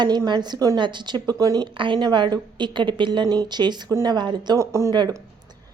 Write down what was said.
అని మనసుకు నచ్చ చెప్పుకొని, అయినవాడు ఇక్కడి పిల్లని చేసుకున్న వారితో ఉండడు.